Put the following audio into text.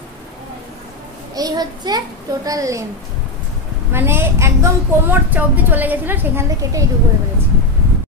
এই হচ্ছে total length, মানে একদম কোমর অবধি চলে গেছিলো, সেখান থেকে কেটে এইটুকু করে ফেলেছি।